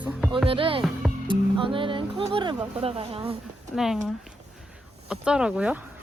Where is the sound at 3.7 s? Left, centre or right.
Centre.